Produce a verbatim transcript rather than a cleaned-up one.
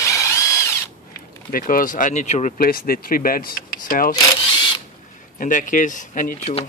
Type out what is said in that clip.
because I need to replace the three bad cells. In that case, I need to.